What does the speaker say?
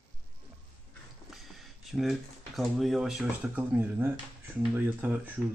Şimdi kabloyu yavaş yavaş takalım yerine. Şunu da yatağı şurada.